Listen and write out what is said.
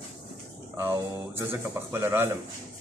او زه ځکه په خپله رالم.